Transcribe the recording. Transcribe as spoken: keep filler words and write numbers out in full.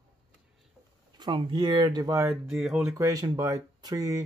From here, divide the whole equation by three.